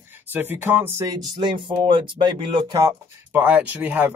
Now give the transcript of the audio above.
So if you can't see, just lean forward, maybe look up, but I actually have